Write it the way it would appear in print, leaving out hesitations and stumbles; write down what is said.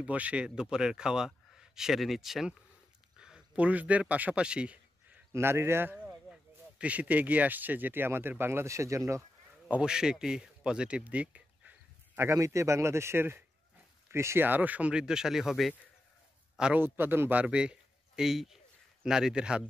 বসে দুপুরের খাওয়া সেরে নিচ্ছেন। পুরুষদের পাশাপাশি নারীরা কৃষিতে এগিয়ে আসছে, যেটি আমাদের বাংলাদেশের জন্য অবশ্যই একটি পজিটিভ দিক। আগামীতে বাংলাদেশের কৃষি আরও সমৃদ্ধশালী হবে, আরও উৎপাদন বাড়বে এই নারীদের হাত।